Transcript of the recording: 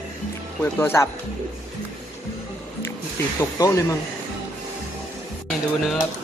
คุยกับโทรศัพท์ ติดตกโต๊ะเลยมึง นี่ดูเนื้อครับ